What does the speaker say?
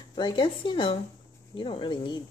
But I guess, you know, you don't really need